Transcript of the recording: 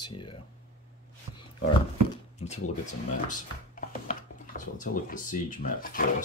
Here. Alright, let's have a look at some maps. So let's have a look at the siege map first.